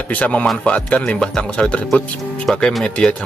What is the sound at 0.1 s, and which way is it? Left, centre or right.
A man's voice, left.